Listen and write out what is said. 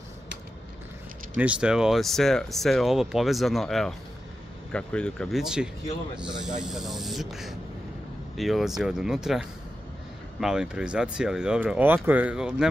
Ništa, evo, sve je ovo povezano, evo, kako idu kablići. Kilometara gajtana ovdje. I ulazi ovde unutra. Malo improvizacije, ali dobro. Ovako je, ne.